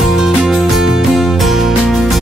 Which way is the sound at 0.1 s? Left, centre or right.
Centre.